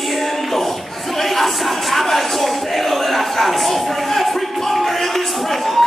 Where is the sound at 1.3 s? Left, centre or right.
Centre.